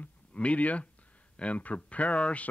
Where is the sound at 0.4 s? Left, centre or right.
Left.